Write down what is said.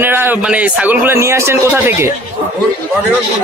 আপনারা মানে ছাগলগুলো নিয়ে আসছেন কোথা থেকে?